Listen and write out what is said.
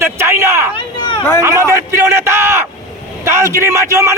চাই না। আমাদের প্রিয় নেতা কালকিনি মাটি ও।